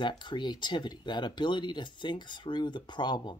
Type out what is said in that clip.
That creativity, that ability to think through the problem.